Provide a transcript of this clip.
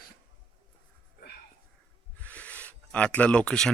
आतलं लोकेशन.